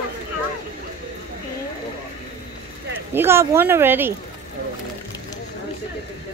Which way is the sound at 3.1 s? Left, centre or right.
Centre.